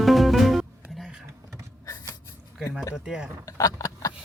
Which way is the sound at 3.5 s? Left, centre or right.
Left.